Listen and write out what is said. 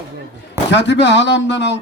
Katibe halamdan aldım.